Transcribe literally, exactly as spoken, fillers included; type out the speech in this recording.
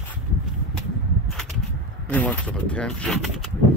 He wants some attention.